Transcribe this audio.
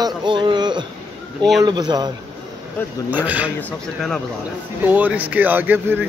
और ओल्ड बाजार। दुनिया का ये सबसे पहला बाजार है। और इसके आगे फिर।